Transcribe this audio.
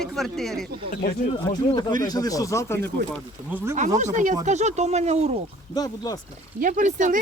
Квартири. Можливо, так вирішили, що завтра не попадете. Можливо, завтра А можна я попадете. скажу, то у мене урок. Да, будь ласка. Я переселенець.